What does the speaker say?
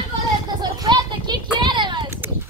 Algo de sorpresa, ¿quién quiere? Va a decir.